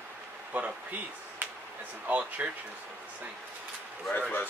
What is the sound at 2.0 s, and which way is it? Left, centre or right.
Speech, right.